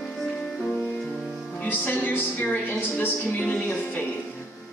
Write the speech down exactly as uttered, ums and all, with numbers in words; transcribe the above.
You send your Spirit into this community of faith.